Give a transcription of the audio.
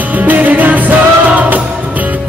Baby got soul.